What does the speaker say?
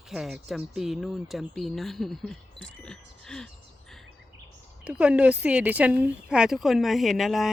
แขกจำปีนู่นจำปีนั่น ทุกคนดูสิดิฉันพาทุกคนมาเห็นอะไร